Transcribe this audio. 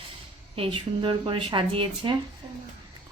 এই সুন্দর করে সাজিয়েছে।